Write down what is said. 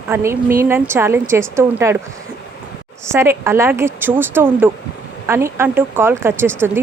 అని మీనన్ ఛాలెంజ్ చేస్తూ ఉంటాడు. సరే అలాగే చూస్తూ ఉండు అని అంటూ కాల్ కట్ చేస్తుంది.